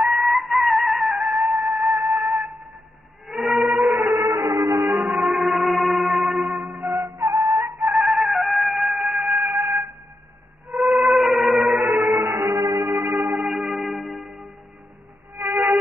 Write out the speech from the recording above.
(no speech)